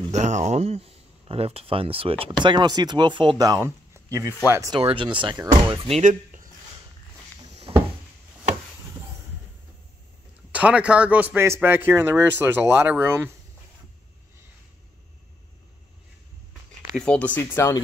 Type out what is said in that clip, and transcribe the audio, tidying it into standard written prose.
Down. I'd have to find the switch, but the second row seats will fold down, give you flat storage in the second row if needed. Ton of cargo space back here in the rear, so there's a lot of room. If you fold the seats down, you